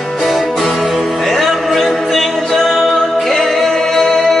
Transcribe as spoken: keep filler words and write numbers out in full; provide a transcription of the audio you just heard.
Everything's okay.